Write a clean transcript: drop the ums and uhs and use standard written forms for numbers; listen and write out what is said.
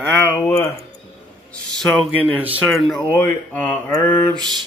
Hour soaking in certain oil, herbs.